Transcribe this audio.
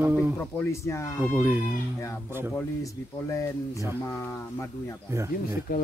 Sampai propolisnya. Propolis. Ya, propolis, bipolen sama madunya, Pak. Ya, ya.